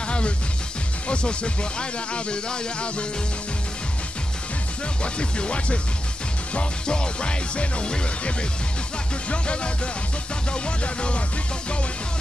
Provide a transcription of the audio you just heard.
Have it. Oh, so simple, either have it or you have it. But if you watch it, come to rising and we will give it. It's like a jungle out there. Sometimes I wonder how I keep on going on.